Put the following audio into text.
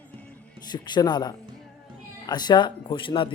शिक्षणाला अशा घोषणा.